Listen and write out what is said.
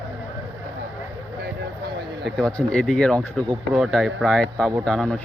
দেখতে পাচ্ছেন এদিকের অংশটুকু পুরোটাই প্রায় তাঁবু টানানো।